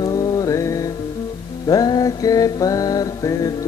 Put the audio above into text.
Da che parte?